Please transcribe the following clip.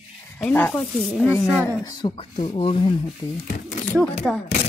एहिमे कथी? एहिमे सुख तऽ ओभेन हेतै। सुख तऽ।